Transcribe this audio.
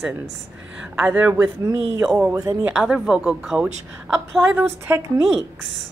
Either with me or with any other vocal coach, apply those techniques.